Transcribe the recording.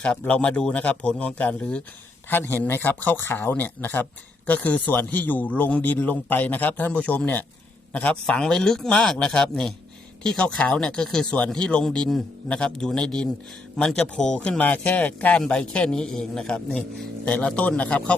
ครับเรามาดูนะครับผลของการรื้อท่านเห็นไหมครับขาวๆเนี่ยนะครับ ก็คือส่วนที่อยู่ลงดินลงไปนะครับ ท่านผู้ชมเนี่ยนะครับ ฝังไว้ลึกมากนะครับนี่ที่ขาวๆเนี่ยก็คือส่วนที่ลงดินนะครับ อยู่ในดิน มันจะโผล่ขึ้นมาแค่ก้านใบแค่นี้เองนะครับ นี่แต่ละต้นนะครับ